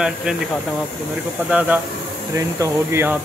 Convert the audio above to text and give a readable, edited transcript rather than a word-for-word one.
मैं ट्रेन दिखाता हूँ आपको, मेरे को पता था ट्रेन तो होगी यहाँ।